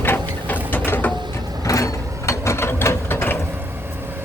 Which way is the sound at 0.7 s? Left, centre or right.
Left.